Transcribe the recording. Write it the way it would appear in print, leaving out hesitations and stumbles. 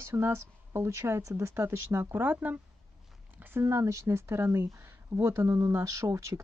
У нас получается достаточно аккуратно. С изнаночной стороны вот он у нас шовчик.